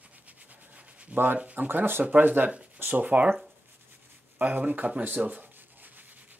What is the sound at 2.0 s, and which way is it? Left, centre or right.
Speech, right.